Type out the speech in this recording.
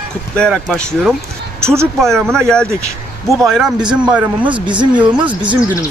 Kutlayarak başlıyorum. Çocuk bayramına geldik. Bu bayram bizim bayramımız, bizim yılımız, bizim günümüz.